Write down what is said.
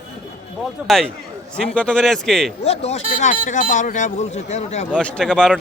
ভাই সিম কত করে আজকে? ও 10 টাকা, 8 টাকা, 12 টাকা বলছে, 13 টাকা। 10 টাকা, 12।